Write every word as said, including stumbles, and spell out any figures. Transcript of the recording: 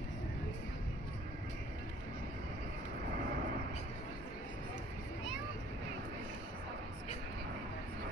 (no speech)